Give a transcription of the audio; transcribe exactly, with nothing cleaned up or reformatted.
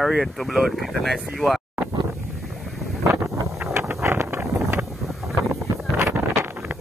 Rain to blood and I see what.